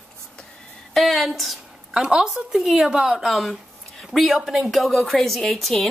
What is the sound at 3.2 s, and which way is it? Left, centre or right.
A woman's voice, centre.